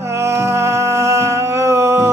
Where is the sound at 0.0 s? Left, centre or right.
Right.